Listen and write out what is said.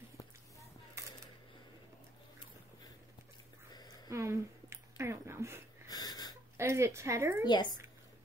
I don't know. Is it cheddar? Yes.